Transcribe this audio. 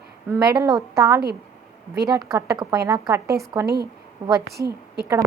మెడలో తాళి విరాట్ కట్టకపోయినా కట్టేసుకొని వచ్చి ఇక్కడ.